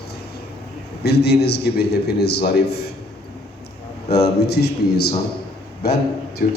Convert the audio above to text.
Bildiğiniz gibi hepiniz zarif, müthiş bir insan. Ben Türkiye.